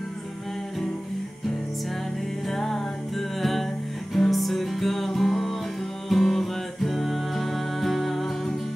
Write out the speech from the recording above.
मेरे बेचैन रात है, कैसे कहूँ तो बता।